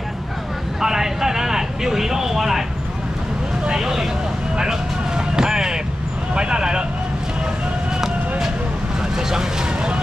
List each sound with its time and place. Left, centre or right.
0.7 s vehicle: centre
3.6 s vehicle: centre
6.3 s a sound: centre
9.3 s vehicle: centre